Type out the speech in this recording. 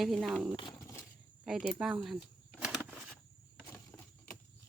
พี่น้อง ไก่เด็ดบ้างหัน